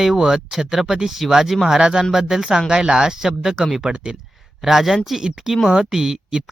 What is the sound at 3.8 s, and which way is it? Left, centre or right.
Speech, right.